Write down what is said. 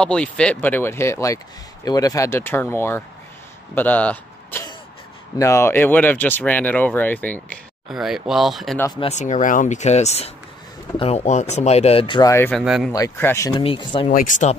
Probably fit, but it would hit, like, it would have had to turn more. But no, it would have just ran it over, I think. All right, well, enough messing around because I don't want somebody to drive and then like crash into me because I'm like, stop.